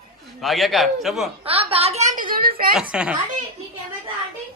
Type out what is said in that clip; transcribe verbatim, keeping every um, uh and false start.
భాగ్యక్క చెప్పు. భాగ్య అంటే చూడు ఫ్రెండ్స్. Aunty, నీకేమైతే aunty?